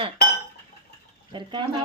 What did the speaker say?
तर काय नाही.